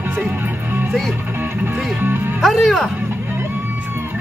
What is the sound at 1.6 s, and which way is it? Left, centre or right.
Music, right.